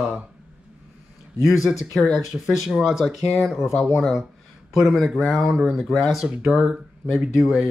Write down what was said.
Use it to carry extra fishing rods, I can, or if I want to put them in the ground or in the grass or the dirt, maybe do a